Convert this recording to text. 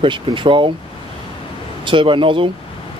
Pressure control, turbo nozzle.